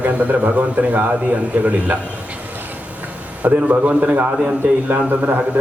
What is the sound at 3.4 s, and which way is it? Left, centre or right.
A man's voice, right.